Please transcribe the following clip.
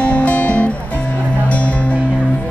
(no speech)